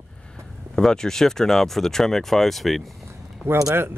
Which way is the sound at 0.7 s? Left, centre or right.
Centre.